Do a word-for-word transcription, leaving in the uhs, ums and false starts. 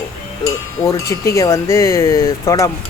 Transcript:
ஒரு சிட்டிகை வந்து சோடா.